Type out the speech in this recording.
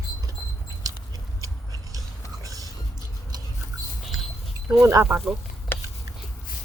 นู่นอาปากดู